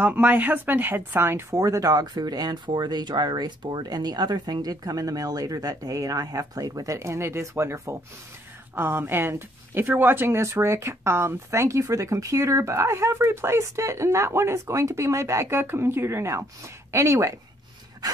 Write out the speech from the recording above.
My husband had signed for the dog food and for the dry erase board, and the other thing did come in the mail later that day, and I have played with it, and it is wonderful. And if you're watching this, Rick, thank you for the computer, but I have replaced it, and that one is going to be my backup computer now. Anyway.